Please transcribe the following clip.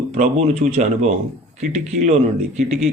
ప్రభువును చూచే అనుభవం కిటికీలో నుండి, కిటికీ.